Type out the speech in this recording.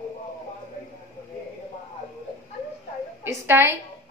Sky?